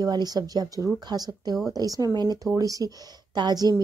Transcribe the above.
वाली सब्जी आप ज़रूर खा सकते हो। तो इसमें मैंने थोड़ी सी ताज़ी।